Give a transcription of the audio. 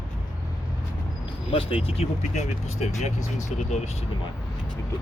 Бачите, я тільки його підняв, відпустив, ніяких змін середовища немає.